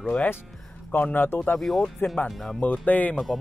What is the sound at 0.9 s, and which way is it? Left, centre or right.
Speech, left.